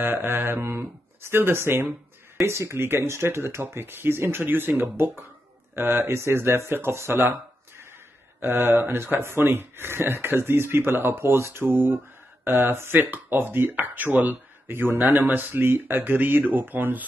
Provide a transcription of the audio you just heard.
Still the same. Basically, getting straight to the topic, he's introducing a book. It says there, Fiqh of Salaah. And it's quite funny because these people are opposed to fiqh of the actual unanimously agreed upon